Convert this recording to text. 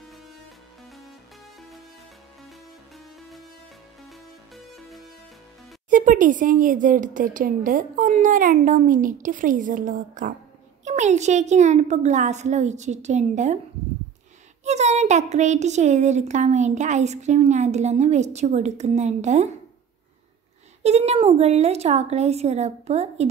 ഇതിപ്പോൾ ഡിസൈൻ ചെയ്തെടുത്തിട്ടുണ്ട്. 1-2 മിനിറ്റ് ഫ്രീസറിൽ വെക്കാം. ഈ മിൽക്ക് ഷേക്ക് ഞാനിപ്പോൾ ഗ്ലാസ്സിൽ ഒഴിച്ചിട്ടുണ്ട്. ഇതൊന്ന് ഡെക്കറേറ്റ് ചെയ്തെടുക്കാൻ വേണ്ടി ഐസ്ക്രീം ഞാൻ ഇതിലൊന്ന് വെച്ച് കൊടുക്കുന്നുണ്ട്. ഇതിന്റെ മുകളിൽ ചോക്ലേറ്റ് സിറപ്പ്.